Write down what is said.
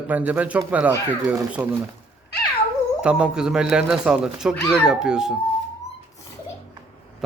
Bence ben çok merak ediyorum sonunu. Tamam kızım, ellerine sağlık. Çok güzel yapıyorsun.